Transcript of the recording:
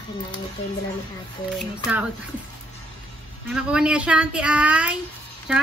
Ito yung dala ni ate. May sahod. Ang nakuha ni Ashanti ay